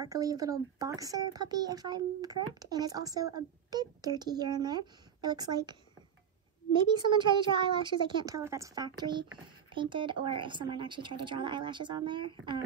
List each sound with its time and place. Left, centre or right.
0.0 s speech: centre